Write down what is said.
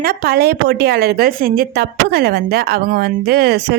ஏன்னா பழைய போட்டியாளர்கள் செஞ்ச தப்புகளை வந்து அவங்க வந்து.